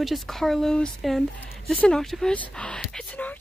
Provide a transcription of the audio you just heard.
Just Carlos, and is this an octopus? It's an octopus.